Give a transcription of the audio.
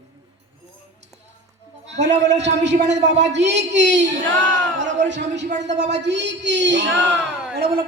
বলো বলো স্বামী শিবানন্দ বাবাজি কি, বলো বলো স্বামী শিবানন্দ বাবাজি কি, বলো বলো।